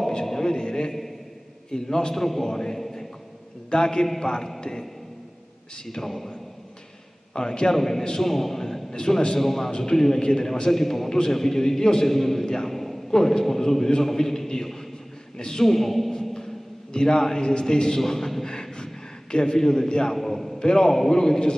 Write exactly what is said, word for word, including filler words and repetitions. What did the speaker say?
Bisogna vedere il nostro cuore, ecco, da che parte si trova. Allora, è chiaro che nessuno, nessun essere umano, se tu gli vai a chiedere, ma senti un po', ma tu sei figlio di Dio o sei figlio del diavolo? Quello risponde subito, io sono figlio di Dio. Nessuno dirà di se stesso che è figlio del diavolo, però quello che dice